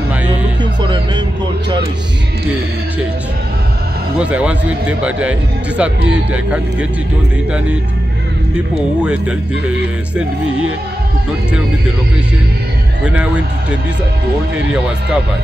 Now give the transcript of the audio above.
My You're looking for a name called Charis. Church. Because I once went there, but it disappeared. I can't get it on the internet. People who had sent me here could not tell me the location. When I went to Tembisa, the whole area was covered.